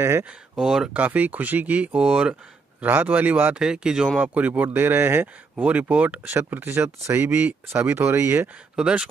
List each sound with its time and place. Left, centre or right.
0.6 s speech: centre
0.9 s speech: right
2.8 s speech: right
3.5 s speech: centre
4.2 s speech: right
5.6 s speech: right
6.3 s speech: right
8.7 s speech: centre